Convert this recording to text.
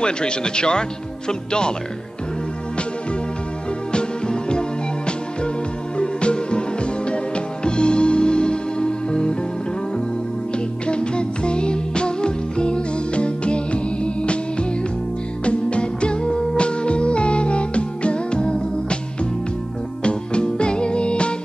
Entries in the chart from Dollar. Here comes that same old feeling again, and I don't wanna let it go. Baby, I